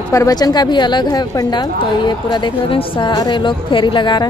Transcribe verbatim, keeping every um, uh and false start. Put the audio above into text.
प्रवचन का भी अलग है पंडाल। तो ये पूरा देख सकते हैं सारे लोग फेरी लगा रहे हैं।